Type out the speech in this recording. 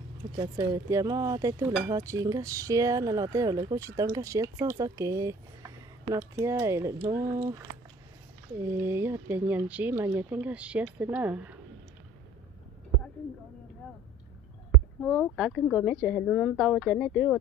Chả sợ tiền mà tay tu là họ chỉ cái xe nó là tay là cũng chỉ tông cái xe cho cái nó thế là nó giờ tiền nhận chỉ mà nhận thêm cái xe xí nè. Ô cả cái người mấy chuyện luôn tao cho nên tôi.